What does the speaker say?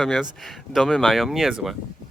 Natomiast domy mają niezłe.